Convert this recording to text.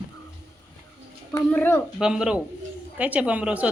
ભમરો. ભમરો. કઈ છે ભમરો?